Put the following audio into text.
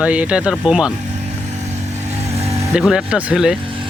ভাই, এটাই তার প্রমাণ। দেখুন একটা ছেলে।